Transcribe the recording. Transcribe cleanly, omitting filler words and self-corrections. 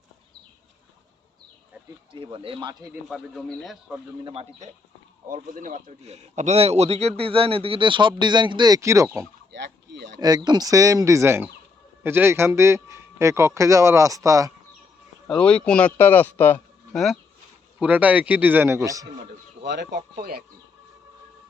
টিকটিকি বলে। এই মাঠেই ডিম পারবে, জমিনে, সব জমিনে, মাটিতে। অল্প দিনে বাচ্চা উঠে যাবে। আপনাদের ওদিকের ডিজাইন, এদিকে সব ডিজাইন কিন্তু একই রকম। একই, একই। একদম সেম ডিজাইন। এই যে এখান দিয়ে এই কক্ষে যাওয়ার রাস্তা আর ওই কোনারটা রাস্তা, হ্যাঁ, পুরাটা একই ডিজাইনে করছে। একই মডেল, ঘরে কক্ষ একই।